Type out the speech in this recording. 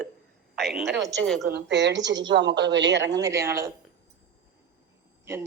ഭയങ്കര ഒച്ച കേൾക്കുന്നു. പേടിച്ചിരിക്കുവാ മക്കള്, വെളിയിറങ്ങുന്നില്ല ഞങ്ങള്.